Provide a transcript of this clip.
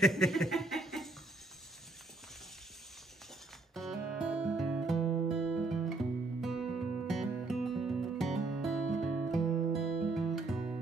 (no speech)